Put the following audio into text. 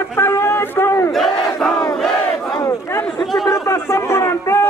एक हौँ। एमसीसी विरुद्ध सम्पूर्ण।